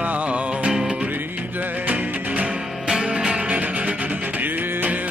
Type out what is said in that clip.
Cloudy day.